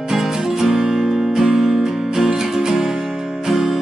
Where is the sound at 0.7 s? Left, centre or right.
Right.